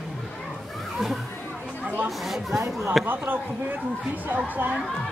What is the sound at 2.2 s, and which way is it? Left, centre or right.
Speech, centre.